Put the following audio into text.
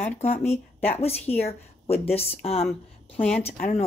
Got me. That was here with this plant. I don't know.